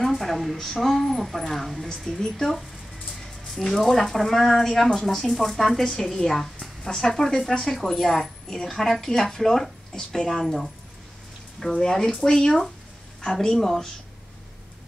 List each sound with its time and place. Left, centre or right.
0.1 s a woman's voice: centre
6.8 s a woman's voice: centre